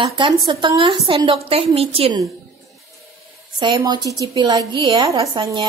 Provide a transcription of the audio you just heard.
Bahkan setengah sendok teh micin. Saya mau cicipi lagi ya rasanya.